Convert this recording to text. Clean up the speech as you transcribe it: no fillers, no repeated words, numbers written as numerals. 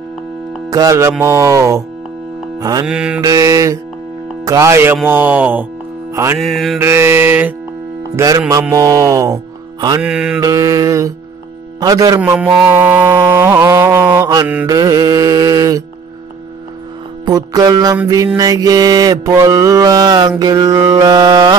கலமோ அன்று, காயமோ அன்று, தர்மமோ அன்று, அதர்மமோ அன்று. புத்கலம் வினையே பொல்லாங்கில்லா.